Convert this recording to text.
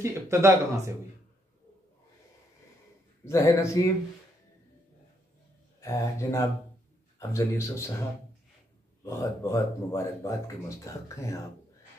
की इब्तिदा कहाँ से हुई? ज़ह नसीब जनाब अफजल यूसुफ साहब, बहुत बहुत मुबारकबाद के मुस्तहक हैं आप।